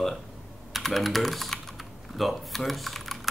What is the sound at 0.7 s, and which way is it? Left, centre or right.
Typing, centre.